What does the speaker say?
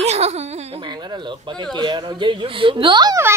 Cái màn đó nó lượt qua cái kia nó dưới dưới dưới. Gớm.